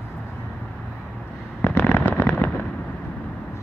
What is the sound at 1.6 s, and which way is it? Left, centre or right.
Fireworks, left.